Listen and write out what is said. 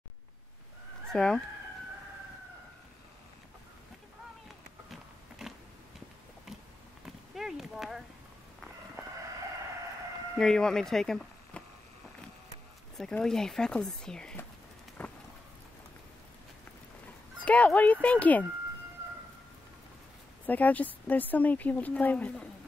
So? There you are. Here, you want me to take him? It's like, oh yay, Freckles is here. Scout, what are you thinking? It's like, there's so many people to play with.